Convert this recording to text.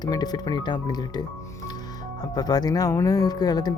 Defeat பண்ணிட்டான் அப்படின்னு சொல்லிட்டு. அப்போ பார்த்தீங்கன்னா அவனும் இருக்க எல்லாத்தையும்.